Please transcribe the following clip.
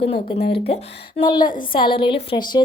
നോക്കുന്നവർക്ക് നല്ല സാലറിയിൽ ഫ്രഷേഴ്സ്.